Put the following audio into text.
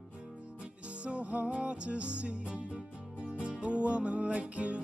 It's so hard to see a woman like you.